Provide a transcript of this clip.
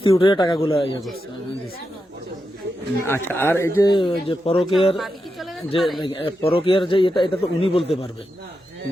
উঠে টাকাগুলো ইয়ে করছে, দিছে। আচ্ছা, আর এই যে পরকীয়ার যে এটা তো উনি বলতে পারবে।